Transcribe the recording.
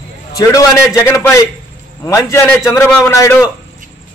చెడు అనే జగన్పై మంచి అనే చంద్రబాబు నాయుడు.